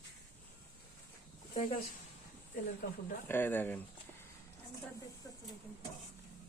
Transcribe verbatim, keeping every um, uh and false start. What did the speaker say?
কোথায় গেল তেলের কাপড়টা? এই দেখেন। আমি তো আর দেখতে পাচ্ছি না কিন্তু।